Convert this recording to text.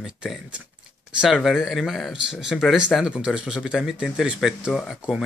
Emittente. Sempre restando appunto responsabilità emittente rispetto a come